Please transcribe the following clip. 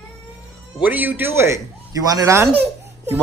What are you doing? You want it on?